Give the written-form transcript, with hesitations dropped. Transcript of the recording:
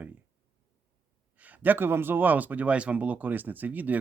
Дякую вам за увагу. Сподіваюсь, вам було корисне це відео.